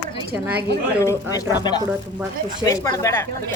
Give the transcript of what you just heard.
ಚೆನ್ನಾಗಿತ್ತು. ಆ ಡ್ರಾಮಾ ಕೂಡ ತುಂಬ ಖುಷಿ ಆಯಿತು.